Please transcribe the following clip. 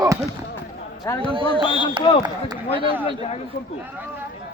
একজন কম, একজন কম।